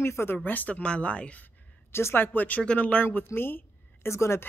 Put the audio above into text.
Me for the rest of my life. Just like what you're going to learn with me is going to